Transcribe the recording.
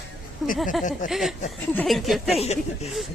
Thank you, thank you.